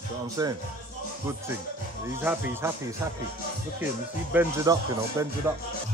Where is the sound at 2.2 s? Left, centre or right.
Centre.